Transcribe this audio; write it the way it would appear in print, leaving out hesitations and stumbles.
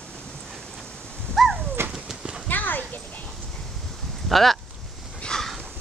Woo! Now you get the game. Like that.